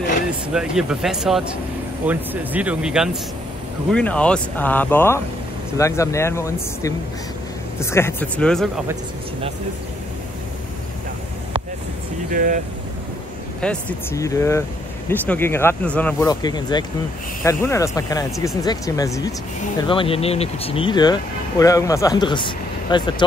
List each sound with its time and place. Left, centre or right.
0.5 s speech: centre
12.3 s speech: right
13.6 s speech: centre